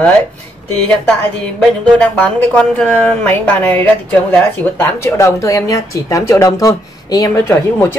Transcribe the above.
Đấy, thì hiện tại thì bên chúng tôi đang bán cái con máy đánh bài này ra thị trường giá chỉ có 8 triệu đồng thôi em nhé, chỉ 8 triệu đồng thôi. Anh em đã sở hữu một chiếc.